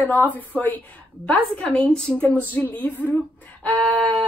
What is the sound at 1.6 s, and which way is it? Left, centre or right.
Speech, centre.